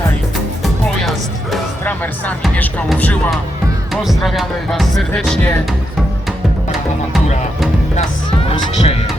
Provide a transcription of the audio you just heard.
Pojazd z dramersami mieszka Łużyła. Pozdrawiamy Was serdecznie. Awantura nas rozgrzeje.